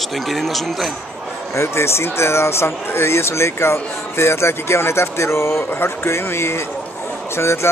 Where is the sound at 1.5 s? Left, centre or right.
Left.